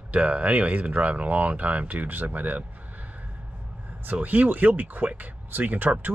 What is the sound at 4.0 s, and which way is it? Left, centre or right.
Speech, right.